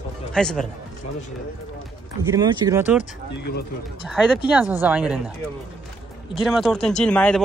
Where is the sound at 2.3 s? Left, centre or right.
Centre.